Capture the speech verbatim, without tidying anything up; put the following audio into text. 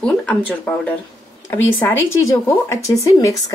Spoon अमचूर powder. अब ये सारी चीजों को अच्छे से मिक्स।